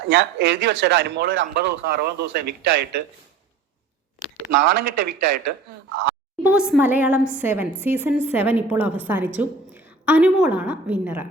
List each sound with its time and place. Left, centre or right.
0.1 s speech: right
4.6 s speech: right
6.4 s a woman's voice: centre